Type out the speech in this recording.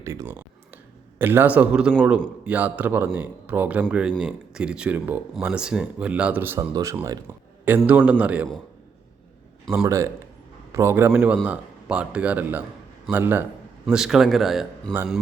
കിട്ടിയിരുന്നു. എല്ലാ സൗഹൃദങ്ങളോടും യാത്ര പറഞ്ഞ് പ്രോഗ്രാം കഴിഞ്ഞ് തിരിച്ചു വരുമ്പോൾ മനസ്സിന് വല്ലാത്തൊരു സന്തോഷമായിരുന്നു. എന്തുകൊണ്ടെന്നറിയാമോ? നമ്മുടെ പ്രോഗ്രാമിന് വന്ന പാട്ടുകാരെല്ലാം നല്ല നിഷ്കളങ്കരായ നന്മ.